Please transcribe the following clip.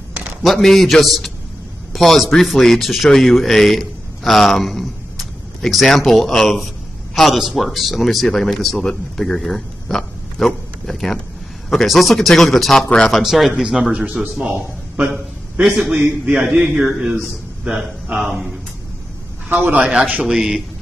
Let me just pause briefly to show you a example of how this works. And let me see if I can make this a little bit bigger here. Oh, nope, I can't. Okay, so let's take a look at the top graph. I'm sorry that these numbers are so small, but basically the idea here is that how would I actually